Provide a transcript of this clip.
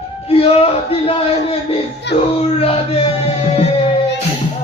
কিয় দিলা এনে নিষ্ঠুৰ আদেশ?